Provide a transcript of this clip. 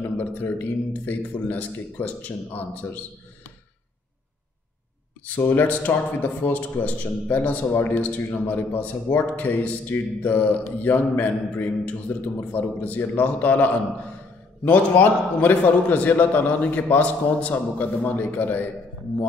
Number 13 faithfulness के question answers. So let's start with the first question. पहला सवाल dear student हमारे पास है, what case did the young man bring to Hazrat Umar Farooq रज़ी अल्लाह ताला अन्हु? नौजवान उमर फ़ारूक रज़ी अल्लाह ताला अन्हु के पास कौन सा मुकदमा लेकर आए?